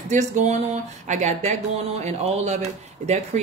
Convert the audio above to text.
this going on, I got that going on, and all of it, that creates.